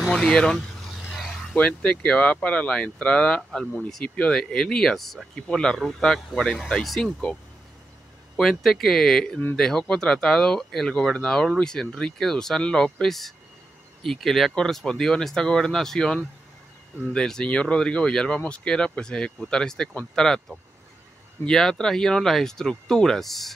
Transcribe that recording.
Demolieron puente que va para la entrada al municipio de Elías, aquí por la ruta 45. Puente que dejó contratado el gobernador Luis Enrique Dussán López y que le ha correspondido en esta gobernación del señor Rodrigo Villalba Mosquera, pues ejecutar este contrato. Ya trajeron las estructuras.